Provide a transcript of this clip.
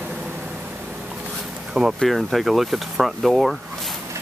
Come up here and take a look at the front door.